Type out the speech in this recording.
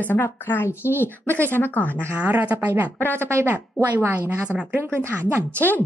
สำหรับใครที่ไม่เคยใช้มาก่อนนะคะ เราจะไปแบบไวๆนะคะสำหรับเรื่องพื้นฐานอย่างเช่น